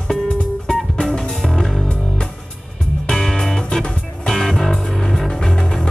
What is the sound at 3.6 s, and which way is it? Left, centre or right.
Music, left.